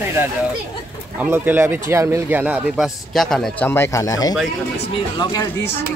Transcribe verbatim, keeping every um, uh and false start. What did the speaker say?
हम लोग के लिए अभी चेयर मिल गया ना, अभी बस क्या खाना है, चम्बाई खाना है। इसमें लोकल डिश।